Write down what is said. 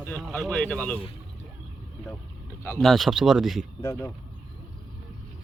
এটা ভালো। না, সবচেয়ে বড় দিছি। দাও দাও।